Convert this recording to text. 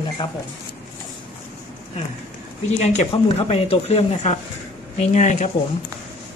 นะครับผม วิธีการเก็บข้อมูลเข้าไปในตัวเครื่องนะครับ ง่ายๆครับผม